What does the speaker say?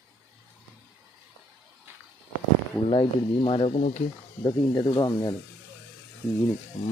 ഫുള്ളായിട്ട് ഈ മരമൊക്കെ നോക്കി, ഇതൊക്കെ ഇതിന്റെ അകത്തൂടെ വന്നതാണ്. സീന്.